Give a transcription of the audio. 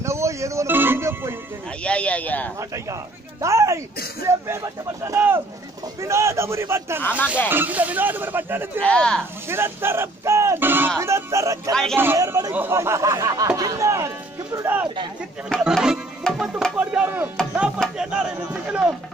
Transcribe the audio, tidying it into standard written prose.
என்னவோ ஏதோ ஒன்று புரிந்தே போய்விட்டேன். ஐயா ஐயா ஐயா. மாட்டையா. டேய், இது எப்பேற்பட்ட பட்டணம்? வினோதபுரி பட்டணம். ஆமாங்க. இந்த வினோதபுரி பட்டணத்தில் விதத்தரக்கன், விதத்தரக்கன் என்று பெயர் படைத்து வாழ்ந்தவர். கிண்ணர், கிம்புருடர், சித்தி வித்யாதரர், 30 கோடி 48,000 ரிஷிகளும்.